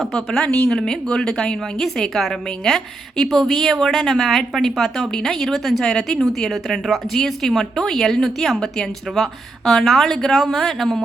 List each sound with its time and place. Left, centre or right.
0.0 s a woman's voice: centre